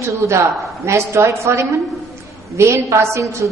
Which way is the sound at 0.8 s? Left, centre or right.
Right.